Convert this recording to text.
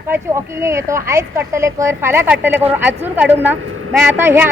सकाळची वॉकिंगेक येतो, आयज काडटले कर, फाल्यां काडटले करून अजून काडूंक ना. मागीर आतां हे.